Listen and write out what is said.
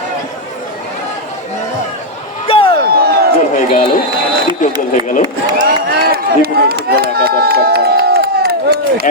গোল হয়ে গেল, দ্বিতীয় গোল হয়ে গেল। ভিকুনিয়া ফুটবল একাদশ কটপাড়া।